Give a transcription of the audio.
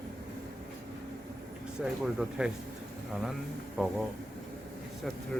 Savor the Taste라는 버거 세트를.